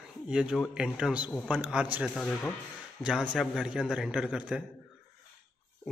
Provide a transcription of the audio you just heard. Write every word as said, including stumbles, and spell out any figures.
ये जो entrance open arch रहता है देखो, जहाँ से आप घर के अंदर एंटर करते हैं।